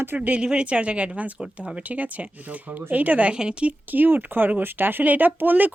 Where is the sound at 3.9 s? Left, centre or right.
Right.